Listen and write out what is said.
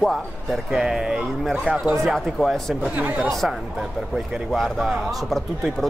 Qua perché il mercato asiatico è sempre più interessante per quel che riguarda soprattutto i prodotti.